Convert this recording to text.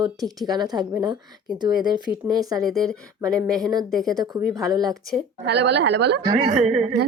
ঠিক ঠিকানা থাকবে না, কিন্তু এদের ফিটনেস আর এদের মানে মেহনত দেখে তো খুবই ভালো লাগছে। হ্যালো বলো, হ্যালো বলো।